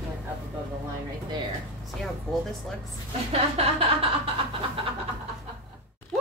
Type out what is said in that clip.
Went up above the line right there. See how cool this looks?